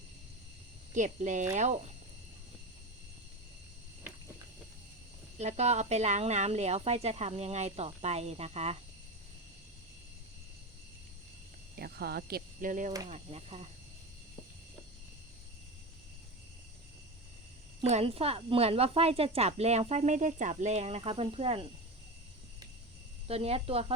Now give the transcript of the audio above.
เก็บแล้ว แล้วก็เอาไปล้างน้ำแล้วฝ้ายจะทำยังไงต่อไปนะคะ เดี๋ยวขอเก็บเร็วๆหน่อยนะคะ เหมือนว่าฝ้ายจะจับแรงฝ้ายไม่ได้จับแรงนะคะเพื่อนๆ ตัวนี้ตัวเขา